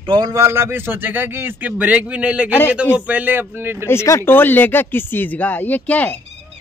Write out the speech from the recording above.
Toll वाला भी सोचेगा कि इसके ब्रेक भी नहीं लगेंगे तो वो पहले अपनी इसका टोल लेगा किस चीज का? ये क्या है?